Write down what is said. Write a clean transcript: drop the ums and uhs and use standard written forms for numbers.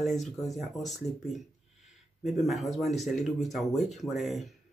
Because they are all sleeping. Maybe my husband is a little bit awake, but